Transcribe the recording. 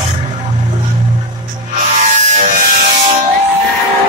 (no speech)